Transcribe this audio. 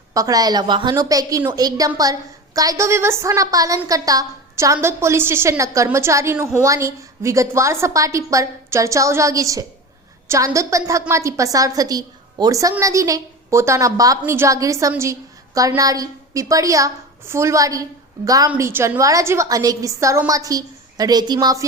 પકડાયેલા વાહનો પૈકીનું એક ડમ્પર કાયદો વ્યવસ્થાના પાલન કરતા ચાંદોદ પોલીસ સ્ટેશનના કર્મચારીનું હોવાની વિગતવાર સપાટી પર ચર્ચાઓ જાગી છે. ચાંદોદ પંથકમાંથી પસાર થતી ઓરસંગ નદીને પોતાના બાપની જાગીર સમજી કરનારી પીપળિયા, ફૂલવાડી, ગામડી, ચનવાડા જેવા અનેક વિસ્તારોમાંથી રેતી માફિયા.